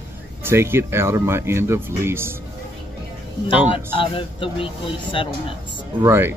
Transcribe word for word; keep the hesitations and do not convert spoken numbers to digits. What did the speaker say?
Take it out of my end of lease bonus. Not out of the weekly settlements. Right.